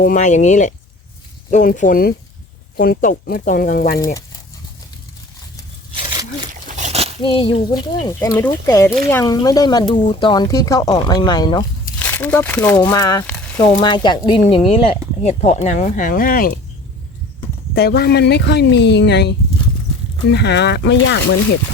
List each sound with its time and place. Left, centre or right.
0.0 s speech: left
3.9 s speech: centre
6.5 s a sound: right
7.2 s speech: left
11.9 s speech: centre
13.3 s a sound: centre
13.8 s speech: centre; by 16.6 s left
17.7 s speech: left